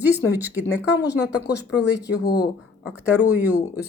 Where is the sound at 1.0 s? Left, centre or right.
Left.